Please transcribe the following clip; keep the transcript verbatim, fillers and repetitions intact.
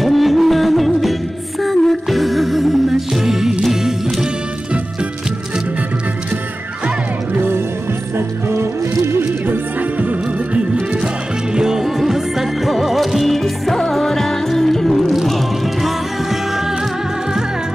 女のさが悲しい。よさこいよさこいよさこい空に。